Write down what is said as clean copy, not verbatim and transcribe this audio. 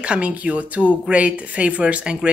Coming you to great favors and great.